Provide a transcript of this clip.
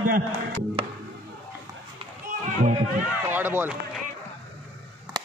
बहुत अच्छे। Dot ball.